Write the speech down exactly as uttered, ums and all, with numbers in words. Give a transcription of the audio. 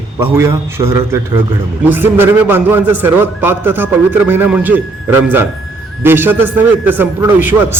पाहूया शहरातल्या ठळक घडामोडी. मुस्लिम धर्मीय बांधवांचा सर्वात पाक तथा पवित्र महिना म्हणजे रमजान. देशातच नव्हे तर संपूर्ण विश्वात.